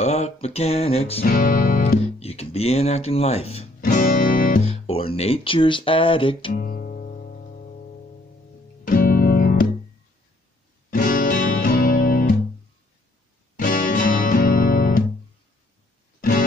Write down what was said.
Buck Mechanics. You can be an act in life or nature's addict.